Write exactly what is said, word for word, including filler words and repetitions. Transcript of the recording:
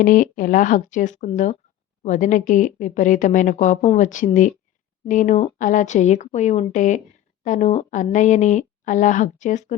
ఎలా హగ్ చేసుకుందో వదినకి విపరీతమైన కోపం వచ్చింది. నేను అలా చెయ్యకపోయి ఉంటే తను అన్నయ్యని అలా హగ్ చేసుకుని.